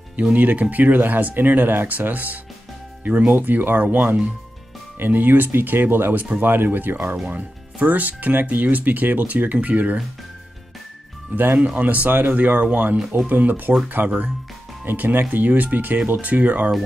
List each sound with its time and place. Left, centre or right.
0.1 s speech: right
7.2 s speech: right
11.3 s speech: right
13.3 s speech: right
14.0 s speech: right
14.9 s speech: right